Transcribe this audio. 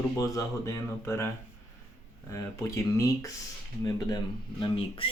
Турбо за годину пере. Потім мікс. Ми будемо на мікс.